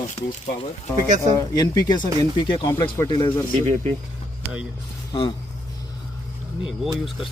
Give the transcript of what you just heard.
Root power. NPK sir, NPK complex fertilisers. DBAP. हाँ। नहीं, वो यूज़ कर।